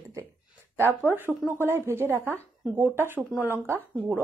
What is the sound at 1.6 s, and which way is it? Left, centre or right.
Speech, right.